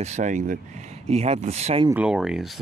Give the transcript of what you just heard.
Saying that he had the same glory as